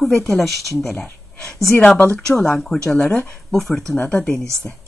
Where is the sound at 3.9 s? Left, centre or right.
Centre.